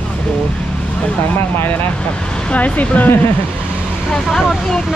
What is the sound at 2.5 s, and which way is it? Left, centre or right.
Speech, left.